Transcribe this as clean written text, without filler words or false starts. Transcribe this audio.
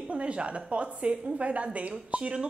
Planejada pode ser um verdadeiro tiro no